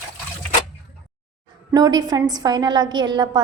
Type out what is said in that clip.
ನೋಡಿ friends, final ಆಗಿ ಎಲ್ಲ.